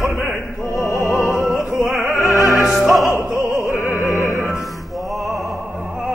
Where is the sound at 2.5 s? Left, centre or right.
Centre.